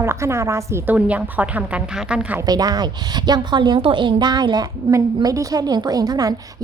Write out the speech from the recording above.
ลัคนาราศีตุลยังพอทำการค้าการขายไปได้ ยังพอเลี้ยงตัวเองได้และมันไม่ได้แค่เลี้ยงตัวเองเท่านั้น